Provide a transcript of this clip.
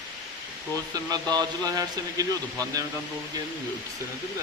Profesyonel dağcılar her sene geliyordu. Pandemiden dolayı gelmiyor 2 senedir de.